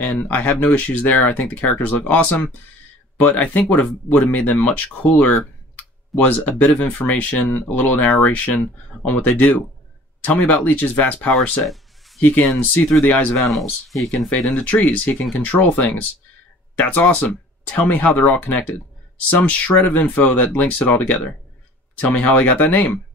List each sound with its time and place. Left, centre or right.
0.0 s speech: left
5.8 s clicking: left
6.8 s speech: left
11.6 s a sound: centre
12.2 s speech: left
13.4 s speech: centre
14.3 s speech: left